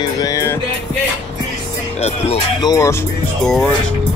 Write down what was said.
In. Got the little door storage.